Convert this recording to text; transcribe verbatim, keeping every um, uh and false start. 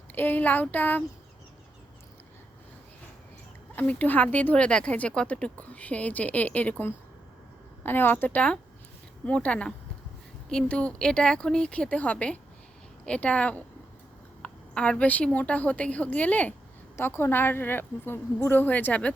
এই লাউটা আমি একটু হাত দিয়ে ধরে দেখাই যে কতটুকু, সেই যে এরকম, মানে অতটা মোটা না, কিন্তু এটা এখনই খেতে হবে। এটা আর বেশি মোটা হতে গেলে তখন আর বুড়ো হয়ে যাবে।